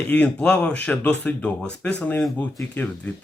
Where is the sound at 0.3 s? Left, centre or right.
Left.